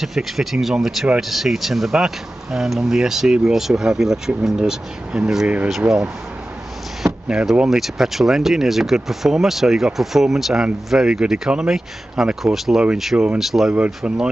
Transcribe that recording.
Isofix fittings on the two outer seats in the back, and on the SE we also have electric windows in the rear as well. Now the 1 litre petrol engine is a good performer, so you've got performance and very good economy, and of course low insurance, low road fund.